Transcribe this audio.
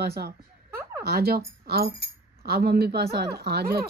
पास आओ, आ जाओ, आओ आओ मम्मी पास आ जाओ, आ जाओ।